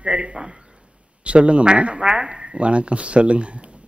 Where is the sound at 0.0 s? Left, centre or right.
Right.